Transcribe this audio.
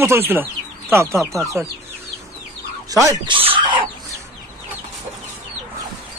Motor üstüne. Tamam, sakin. Şahin.